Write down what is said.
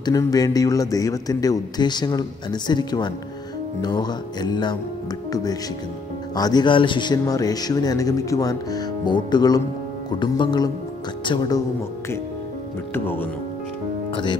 വേണ്ടിയുള്ള ദൈവത്തിന്റെ ഉദ്ദേശങ്ങൾ അനുസരിക്കുവാൻ നോഹ എല്ലാം വിട്ടുപേക്ഷിക്കുന്നു. ആദ്യകാല ശിഷ്യന്മാർ യേശുവിനെ അനുഗമിക്കുവാൻ ബോട്ടുകളും കുടുംബങ്ങളും കച്ചവടവുമൊക്കെ വിട്ടുപോകുന്നു. അതേ.